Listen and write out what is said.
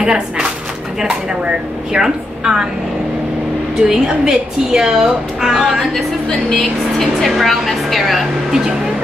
I got a snack. I gotta say that we're here on doing a video on. Oh, and this is the NYX Tinted Brow Mascara. Did you hear?